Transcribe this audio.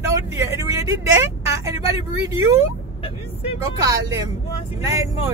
Down there. Anyway, you did there? Anybody breed you? Go call them. 9 months.